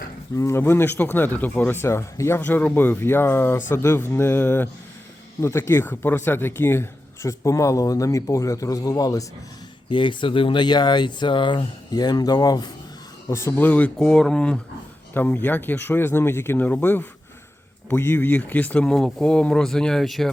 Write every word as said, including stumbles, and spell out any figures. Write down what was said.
М, Ви не штовхнете то порося. Я вже робив, я садив не, ну, таких поросят, які щось помало, на мій погляд, розвивались. Я їх садив на яйця, я їм давав особливий корм. Там як я, що я з ними тільки не робив. Поїв їх кислим молоком, розганяючи.